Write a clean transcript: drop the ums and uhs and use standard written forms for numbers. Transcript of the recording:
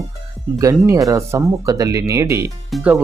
ಗಣ್ಯರ ಸಮ್ಮುಖದಲ್ಲಿ ನೀಡಿ.